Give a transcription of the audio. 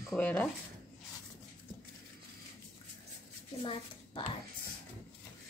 كويرات. المطبات.